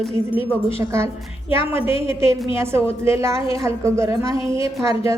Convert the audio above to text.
Easily बघू शकाल. यामध्ये हे तेल मी असं ओतलेलं आहे, हलकं गरम आहे हे, फार जास्त.